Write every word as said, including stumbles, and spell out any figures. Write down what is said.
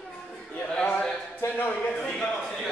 Yeah, uh, ten, no, you got ten.